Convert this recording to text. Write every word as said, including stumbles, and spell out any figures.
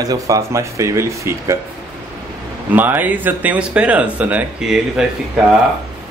Eu faço, mais feio ele fica. Mas eu tenho esperança, né? Que ele vai ficar.